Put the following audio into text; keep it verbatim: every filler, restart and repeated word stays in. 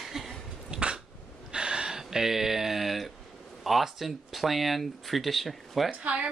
And Austin Plan Producer. What?